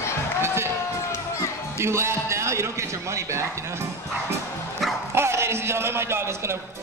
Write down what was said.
That's it. You laugh now, you don't get your money back, you know. All right, ladies and gentlemen, my dog is going to